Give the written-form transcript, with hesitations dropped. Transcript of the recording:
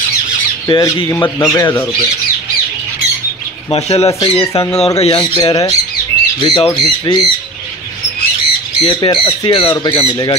Pair की कीमत 90,000 रुपये। माशाल्लाह से ये सन कनौर का यंग पेयर है, विदाउट हिस्ट्री। ये पेयर 80,000 रुपये का मिलेगा।